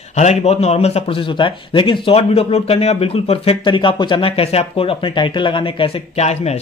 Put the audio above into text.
हालांकि बहुत नॉर्मल सा प्रोसेस होता है, लेकिन short video upload करने का बिल्कुल परफेक्ट तरीका आपको जानना है, कैसे आपको अपने टाइटल लगाने, कैसे क्या इसमें।